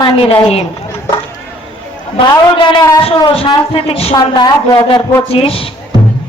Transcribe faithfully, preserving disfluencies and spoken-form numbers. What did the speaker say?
রাহিম। বাউল গানের আসর ও সাংস্কৃতিক সন্ধ্যা দু হাজার পঁচিশ।